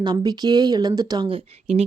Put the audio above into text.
நம்பிக்கையே இழந்துட்டாங்க. இனி.